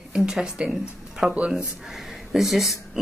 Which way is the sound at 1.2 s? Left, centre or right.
Centre.